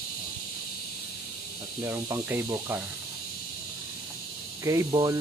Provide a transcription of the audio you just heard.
At meron pang cable car. Cable.